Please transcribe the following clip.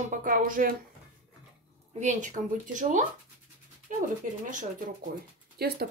Пока уже венчиком будет тяжело, я буду перемешивать рукой. Тесто.